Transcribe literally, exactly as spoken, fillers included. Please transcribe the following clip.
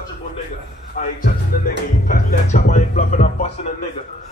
Nigga. I ain't touching the nigga. You passing that chop, I ain't bluffing, I'm busting a nigga.